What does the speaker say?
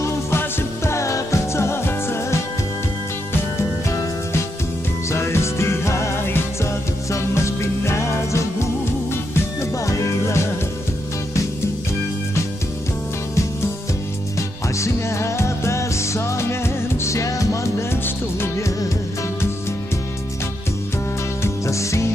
Un faisen para ta chåcha'. Sa' este ha' i chåcha' mås finayon-hu na baila. I sing a happy song and share my damn stories. Ya siña